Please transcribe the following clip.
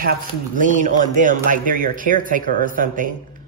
Have to lean on them like they're your caretaker or something.